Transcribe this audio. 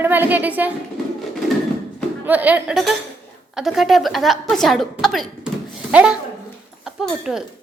മേലെ കയറ്റിച്ചേ. എടുക്ക. അതൊക്കെ ടേബിൾ അതാ. അപ്പൊ ചാടും. അപ്പ എടാ, അപ്പൊ പൊട്ടു.